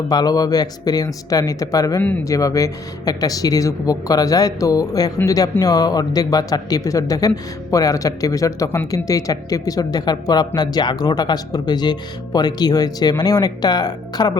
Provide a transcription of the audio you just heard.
ভালোভাবে এক্সপিরিয়েন্সটা নিতে পারবেন, যেভাবে একটা সিরিজ উপভোগ করা যায়। তো এখন যদি আপনি অর্ধেক বা 4টি এপিসোড দেখেন, পরে আরও 4টি এপিসোড, তখন কিন্তু এই 4টি এপিসোড দেখার পর আপনার যে আগ্রহটা কাজ করবে যে পরে কি হয়েছে, মানে অনেকটা খারাপ।